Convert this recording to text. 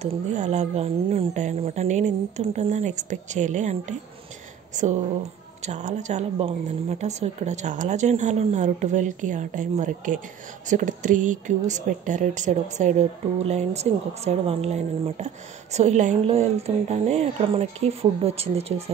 ఉంది. అలాగా అన్నీ ఉంటాయి అన్నమాట. నేను ఎంత ఉంటుందని ఎక్స్పెక్ట్ చేయలే అంటే. సో చాలా చాలా బాగుందన్నమాట. సో ఇక్కడ చాలా జనాలు ఉన్నారు 12కి ఆ టైం వరకే. సో ఇక్కడ 3 క్యూస్ పెట్టారు. ఇటు సైడ్ ఒక సైడ్ 2 లైన్స్, ఇంకొక సైడ్ 1 లైన్ అనమాట. సో ఈ లైన్లో వెళ్తుంటానే అక్కడ మనకి ఫుడ్ వచ్చింది చూసారు.